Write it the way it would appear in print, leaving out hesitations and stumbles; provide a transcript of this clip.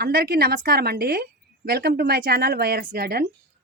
అందరికీ నమస్కారం అండి. Welcome to my channel YRS garden.